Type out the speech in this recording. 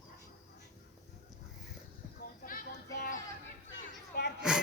Do końca, do końca. Wsparcie.